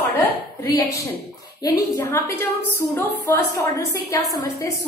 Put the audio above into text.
Order reaction. यानी यहाँ पे जब हम pseudo first order से क्या समझते हैं?